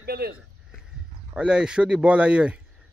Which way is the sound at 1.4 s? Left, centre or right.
Centre.